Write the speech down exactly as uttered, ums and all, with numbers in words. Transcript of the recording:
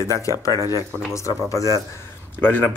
Dá aqui a perna, Jack, pra eu mostrar pra rapaziada. Ali na